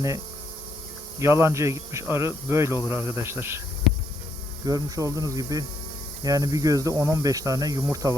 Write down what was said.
Yani yalancıya gitmiş arı böyle olur arkadaşlar. Görmüş olduğunuz gibi yani bir gözde 10-15 tane yumurta var.